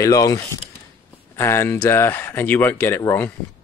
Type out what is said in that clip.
Long, and you won't get it wrong.